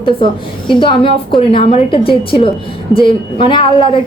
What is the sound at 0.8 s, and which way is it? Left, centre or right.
A woman's voice, left.